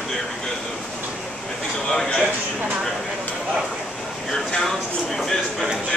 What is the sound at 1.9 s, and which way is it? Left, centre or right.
Speech, centre.